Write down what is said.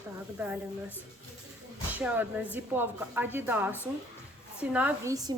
Так, далі у нас ще одна зіповка Адідасу. Ціна 8.